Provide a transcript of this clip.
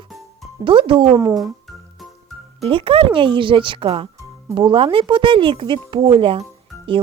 додому. Лікарня їжачка була неподалік від поля, і